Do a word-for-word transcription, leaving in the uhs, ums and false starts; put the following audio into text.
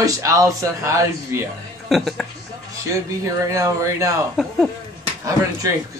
Wish Allison had a V R. She would be here right now, right now. Having a drink.